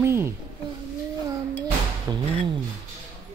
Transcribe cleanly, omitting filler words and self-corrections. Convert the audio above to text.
Yummy. Yummy.